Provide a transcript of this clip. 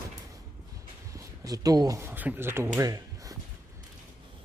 There's a door, I think there's a door here.